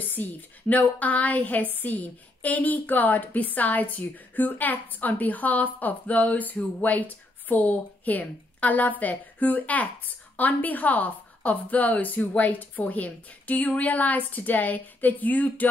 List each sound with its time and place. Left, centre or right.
0.0 s a woman's voice: left